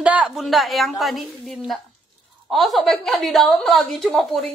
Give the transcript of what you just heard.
Bunda yang tadi Dinda. Oh, sobeknya di dalam lagi cuma puring.